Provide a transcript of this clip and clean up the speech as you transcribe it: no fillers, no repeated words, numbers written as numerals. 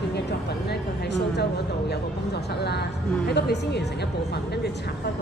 嘅作品咧，佢喺蘇州嗰度有個工作室啦，喺嗰邊先完成一部分，跟住拆開。